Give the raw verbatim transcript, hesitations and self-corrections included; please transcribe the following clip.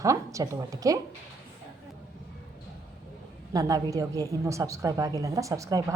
ಚಟುವಟಿಕೆ. ನನ್ನ ವಿಡಿಯೋಗೆ ಇನ್ನೂ ಸಬ್ಸ್ಕ್ರೈಬ್ ಆಗಿಲ್ಲ ಅಂದರೆ ಸಬ್ಸ್ಕ್ರೈಬ್.